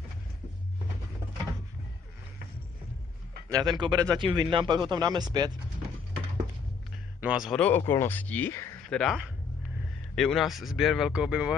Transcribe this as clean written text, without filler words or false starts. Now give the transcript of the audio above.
Já ten koberec zatím vyndám, pak ho tam dáme zpět. No a shodou okolností, teda, je u nás sběr velkoobjemové.